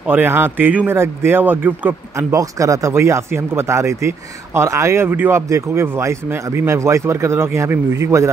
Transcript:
और यहाँ तेजू मेरा दिया हुआ गिफ्ट को अनबॉक्स कर रहा था, वही आशी हमको बता रही थी। और आगे का वीडियो आप देखोगे वॉइस में, अभी मैं वॉइस ओवर कर रहा हूँ कि यहाँ पे म्यूजिक बज रहा।